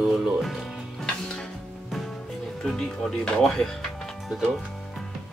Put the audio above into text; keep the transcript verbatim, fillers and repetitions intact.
Dulu nih. Ini tuh di oh di bawah ya. Betul.